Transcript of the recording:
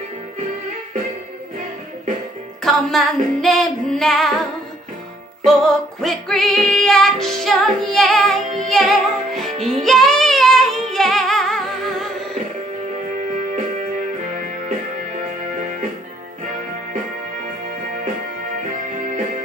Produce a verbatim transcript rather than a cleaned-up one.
Call my name now for quick reaction, yeah, yeah, yeah, yeah, yeah.